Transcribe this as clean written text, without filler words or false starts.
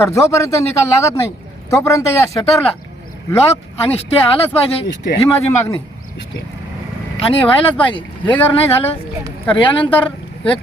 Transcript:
तर जोपर्यंत निकाल लागत नाही तोपर्यंत या शटरला लॉक आणि स्टे आलाच पाहिजे, ही माझी मागणी आणि व्हायलाच पाहिजे. हे जर नाही झालं तर यानंतर एक.